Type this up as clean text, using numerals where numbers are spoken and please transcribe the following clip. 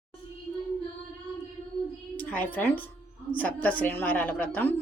Hi friends, Sapta శనివారాల Vratam.